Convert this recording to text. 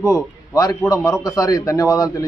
వారికి కూడా మరొకసారి ధన్యవాదాలు.